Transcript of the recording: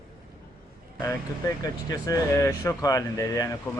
Köpek açıkçası şok halindeydi. Yani.